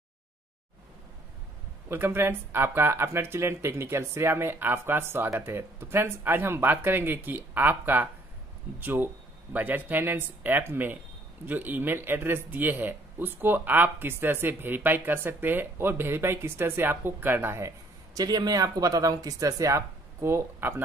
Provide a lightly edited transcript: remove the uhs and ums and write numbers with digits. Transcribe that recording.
Welcome friends, आपका अपना channel technical Shreya में आपका स्वागत है। तो फ्रेंड्स, आज हम बात करेंगे कि आपका जो बजाज फाइनेंस ऐप में जो ईमेल एड्रेस दिए है उसको आप किस तरह से वेरीफाई कर सकते हैं और वेरीफाई किस तरह से आपको करना है। चलिए मैं आपको बताता हूँ किस तरह से आपको अपना।